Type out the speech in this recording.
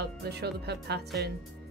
The shoulder pad pattern.